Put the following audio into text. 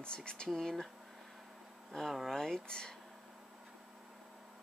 16. Alright.